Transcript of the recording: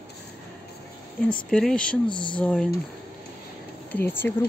Inspiration Zone. Третья группа.